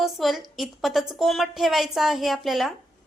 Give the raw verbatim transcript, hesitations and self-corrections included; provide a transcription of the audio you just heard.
सोसवल इतपतच कोमट ठेवायचा आहे आपल्याला.